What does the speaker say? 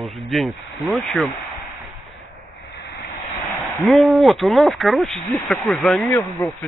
Уже день с ночью. Ну вот, у нас, короче, здесь такой замес был.